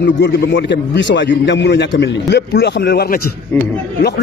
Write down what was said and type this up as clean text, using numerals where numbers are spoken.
Ne góor gi ba moo di kem bii sa waajur ñam mënoo ñàkk a mel nii. Lépp loo xam ne war na ci.